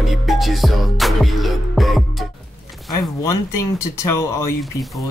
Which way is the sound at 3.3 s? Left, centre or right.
Left.